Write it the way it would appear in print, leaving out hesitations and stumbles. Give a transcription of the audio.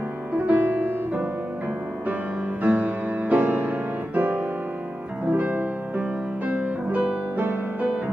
(no speech)